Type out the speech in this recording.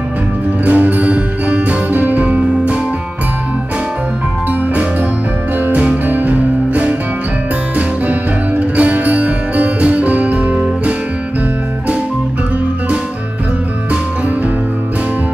(no speech)